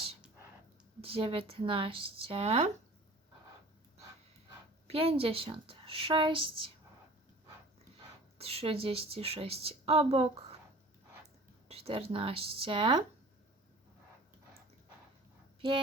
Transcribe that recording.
19, 56, 36 obok, 14,